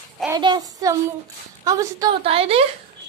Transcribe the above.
Address हम तो बताए दे।